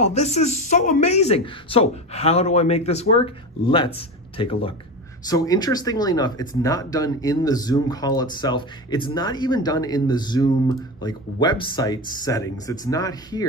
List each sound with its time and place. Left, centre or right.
0.0 s speech: left